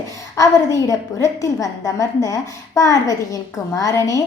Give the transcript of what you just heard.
அவரது இடப்புறத்தில் வந்தமர்ந்த பார்வதியின் குமாரனே.